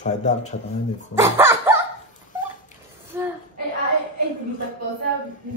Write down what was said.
Fai dak that ang ani.